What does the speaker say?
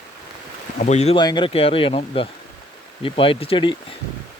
അപ്പോൾ ഇത് ഭയങ്കര കെയർ ചെയ്യണം. ഇതാ ഈ പയറ്റിച്ചെടി.